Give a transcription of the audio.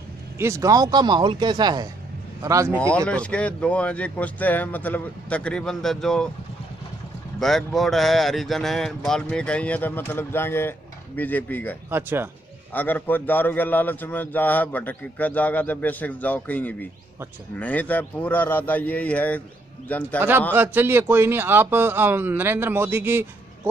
इस गांव का माहौल कैसा है राजनीति के तौर इसके दो हैं जी, कुछ तो है मतलब तकरीबन तो जो बैकबोर्ड है, हरिजन है, वाल्मीकि है, तो मतलब जाएंगे बीजेपी का। अच्छा। अगर कोई दारू के लालच में जा है, भटक के जागा तो बेशक जाओ कहीं भी। अच्छा। नहीं तो पूरा इरादा यही है जनता। अच्छा चलिए कोई नहीं, आप नरेंद्र मोदी की।